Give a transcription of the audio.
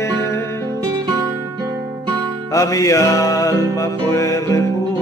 A mi alma fue refugio.